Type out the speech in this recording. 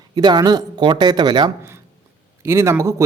ഇതാണ് കോട്ടയത്തെ വില. ഇനി നമുക്ക്